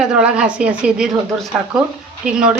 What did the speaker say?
ಅದ್ರೊಳಗೆ ಹಸಿ ಹಸಿ ಇದ್ದಿದ್ದು ಹೋದ್ರೆ ಸಾಕು. ಈಗ ನೋಡ್ರಿ.